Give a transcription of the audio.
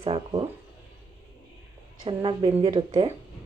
ಸಾಕು, ಚೆನ್ನಾಗಿ ಬೆಂದಿರುತ್ತೆ.